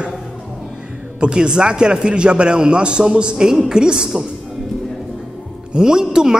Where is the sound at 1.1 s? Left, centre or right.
Centre.